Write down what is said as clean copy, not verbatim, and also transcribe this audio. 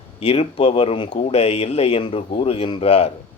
இருப்பவரும் கூட இல்லை என்று கூறுகின்றார்.